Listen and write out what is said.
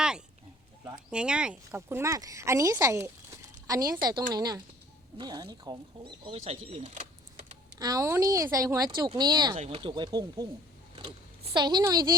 เรียบร้อย ง่ายๆ ขอบคุณมาก อันนี้ใส่ตรงไหนน่ะ นี่อันนี้ของเขาเอาไว้ใส่ที่อื่นนะ เอานี่ใส่หัวจุกเนี่ย ใส่หัวจุกไว้พุ่งพุ่ง ใส่ให้หน่อยสิ